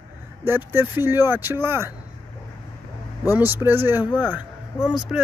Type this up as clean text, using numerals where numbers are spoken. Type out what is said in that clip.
Deve ter filhote lá. Vamos preservar. Vamos preservar.